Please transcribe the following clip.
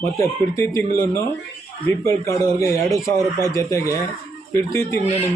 ಮತ್ತು ಪ್ರತಿ ತಿಂಗಳೂ BPL card ಅವ್ರಿಗೆ 2000 ರೂಪಾಯಿ ಜೊತೆಗೆ ಪ್ರತಿ ತಿಂಗಳು.